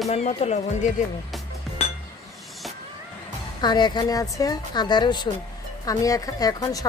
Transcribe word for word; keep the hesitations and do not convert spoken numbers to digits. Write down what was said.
পরিমাণ মতো লবণ দিয়ে দেব। আর এখানে আছে আদা রসুন, আমি এখন।